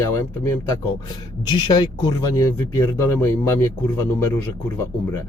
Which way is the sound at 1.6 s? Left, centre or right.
Centre.